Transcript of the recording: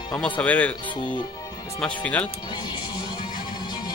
Vamos a ver su Smash final.